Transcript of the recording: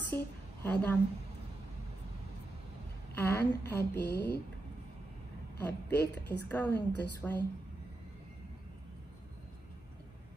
See Hedam. And a beak. A beak is going this way.